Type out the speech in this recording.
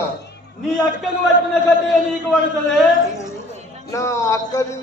నీ అక్కకు పట్టిన కథే నీకు పడుతుంది. నా అక్కది.